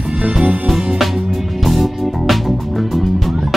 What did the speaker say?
(no speech)